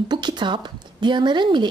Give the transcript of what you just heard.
Bu kitap, Diyanar'ın bile.